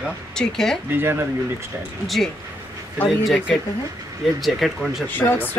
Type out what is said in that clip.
ठीक है, designer unique style जी। और ये जैकेट, ये jacket concept shirt.